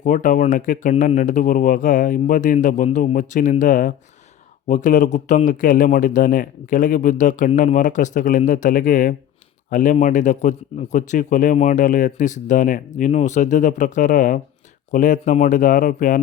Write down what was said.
Court ಆವರಣಕ್ಕೆ ಕಣ್ಣನ್ ನಡೆದು ಬರುವಾಗ ಹಿಂಬದಿಯಿಂದ ಬಂದು ಮಚ್ಚಿನಿಂದ ವಕೀಲರ ಗುಪ್ತಾಂಗಕ್ಕೆ ಹಲ್ಲೆ ಮಾಡಿದ್ದಾನೆ. ಕೆಳಗೆ ಬಿದ್ದ ಕಣ್ಣನ್ ಮಾರಕಾಸ್ತ್ರಗಳಿಂದ ತಲೆಗೆ ಹಲ್ಲೆ ಮಾಡಿದ ಕೊಚ್ಚಿ ಕೊಲೆ ಮಾಡಲು ಯತ್ನಿಸಿದ್ದಾನೆ. ಇನ್ನು ಸದ್ಯದ ಪ್ರಕಾರ ಕೊಲೆ ಯತ್ನ ಮಾಡಿದ ಆರೋಪಿ.